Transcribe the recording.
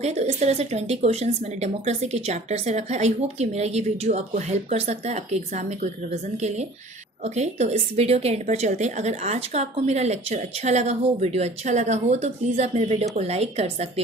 Okay, तो इस तरह से 20 क्वेश्चंस मैंने डेमोक्रेसी के चैप्टर से रखा है। I hope कि मेरा ये वीडियो आपको हेल्प कर सकता है आपके एग्जाम में क्विक रिवीजन के लिए। ओके, तो इस वीडियो के एंड पर चलते हैं। अगर आज का आपको मेरा लेक्चर अच्छा लगा हो, वीडियो अच्छा लगा हो, तो प्लीज़ आप मेरे वीडियो को लाइक कर सकते।